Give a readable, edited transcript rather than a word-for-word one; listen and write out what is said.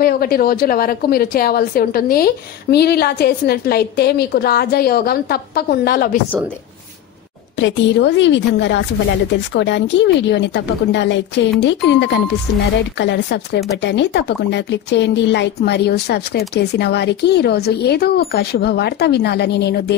31 రోజుల వరకు మీరు చేయవలసి ఉంటుంది. మీరు ఇలా చేసినట్లయితే మీకు రాజయోగం తప్పకుండా లభిస్తుంది. ప్రతిరోజు ఈ విధంగా రాశి ఫలాలు తెలుసుకోవడానికి వీడియోని తప్పకుండా లైక్ చేయండి. క్రింద కనిపిస్తున్న red colour subscribe button ని తప్పకుండా క్లిక్ చేయండి. లైక్ మరియు సబ్స్క్రైబ్ చేసిన వారికి ఈ రోజు ఏదో ఒక శుభవార్త వినాలని నేను.